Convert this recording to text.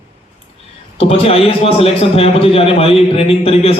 તો પછી આઈએએસમાં સિલેક્શન થયા પછી જ્યારે મારી ટ્રેનિંગ તરીકે.